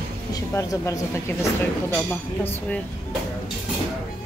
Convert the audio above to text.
Mi się bardzo, bardzo takie wystroje podoba. Pasuje.